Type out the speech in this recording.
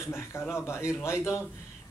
מחקרה בעיר ריידה.